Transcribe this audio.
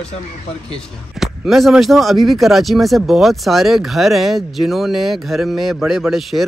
हम ऊपर खींच लें। मैं समझता हूँ अभी भी कराची में से बहुत सारे घर हैं जिन्होंने घर में बड़े बड़े शेर।